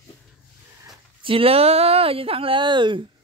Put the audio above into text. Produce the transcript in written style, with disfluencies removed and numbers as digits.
สิเลอ อยู่ทางเลย